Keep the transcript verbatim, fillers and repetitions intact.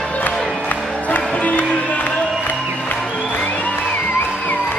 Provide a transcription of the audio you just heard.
Tak fordi I ville være med.